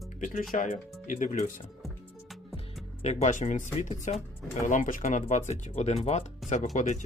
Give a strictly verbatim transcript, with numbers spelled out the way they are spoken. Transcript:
Підключаю і дивлюся. Як бачимо, він світиться. Лампочка на двадцять один ват, це виходить.